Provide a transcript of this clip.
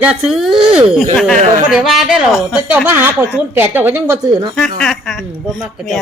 อย่าซื้อ เออ ข้อยบ่ได้ว่าได้หรอก แต่เจ้ามาหาข้อย 08 เจ้าก็ยังบ่ซื้อเนาะ บ่มักก็เจ้า